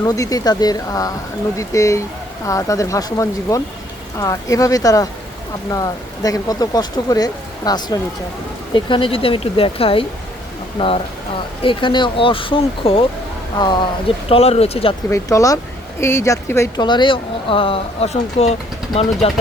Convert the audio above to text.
নদীতেই তাদের ভাসমান জীবন। আর এভাবে তারা আপনার দেখেন কত কষ্ট করে তারা আশ্রয় নিচ্ছে। এখানে যদি আমি একটু দেখাই আপনার, এখানে অসংখ্য যে ট্রলার রয়েছে, যাত্রীবাহী ট্রলার, এই যাত্রীবাহী ট্রলারে অসংখ্য মানুষ যাতায়াত।